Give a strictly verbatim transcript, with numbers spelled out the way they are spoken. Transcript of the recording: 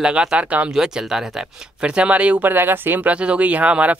लगातार काम जो है चलता रहता है। फिर से हमारे ये ऊपर जाएगा, सेम प्रोसेस हो गई। यहाँ हमारा।